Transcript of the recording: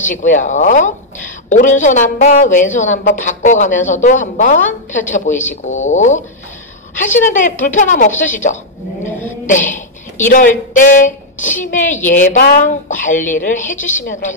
주시고요. 오른손 한번, 왼손 한번 바꿔가면서도 한번 펼쳐 보이시고 하시는데 불편함 없으시죠? 네. 이럴 때 치매 예방 관리를 해주시면 돼요.